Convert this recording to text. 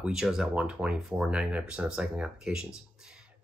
We chose that 120 for 99% of cycling applications.